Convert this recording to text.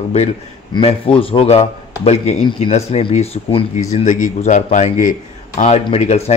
महफूज होगा, बल्कि इनकी नस्लें भी सुकून की ज़िंदगी गुजार पाएंगे। आज मेडिकल साइंस।